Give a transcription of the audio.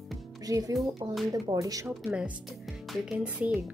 Review on the Bodyshop mist, you can see it.